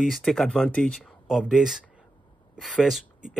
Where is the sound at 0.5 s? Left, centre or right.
Left.